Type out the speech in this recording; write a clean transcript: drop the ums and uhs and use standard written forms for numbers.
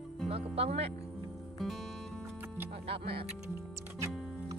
មកកំប៉ុងម៉ាក់មក10ម៉ាក់។